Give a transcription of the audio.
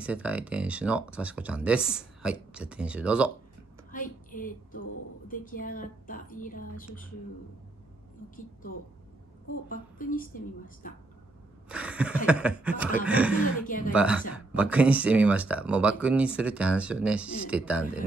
世帯店主のさしこちゃんです。はい、じゃあ店主どうぞ。はい、出来上がったイーラー刺繍のキットをバッグにしてみました。はい、バッグが出来上がりました。バッグにしてみました。もうバッグにするって話をね、してたんでね。